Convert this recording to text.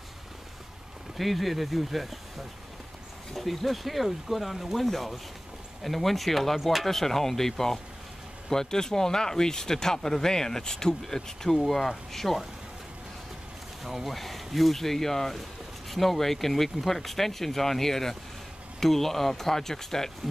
It's easier to do this. You see, this here is good on the windows and the windshield. I bought this at Home Depot, but this will not reach the top of the van. It's too short. So we'll use the snow rake, and we can put extensions on here to do projects that